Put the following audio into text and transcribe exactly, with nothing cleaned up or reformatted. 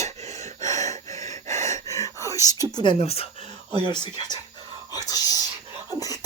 아, 십 초뿐이 안 남았어. 아, 열세 개짜리. 아, 씨, 안 되겠다.